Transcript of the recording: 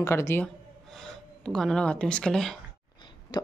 कर दिया, तो गाना लगाती हूँ इसके लिए। तो।